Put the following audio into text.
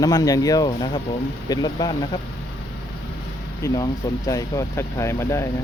น้ำมันอย่างเดียวนะครับผมเป็นรถบ้านนะครับ พี่น้องสนใจก็ทักทายมาได้นะ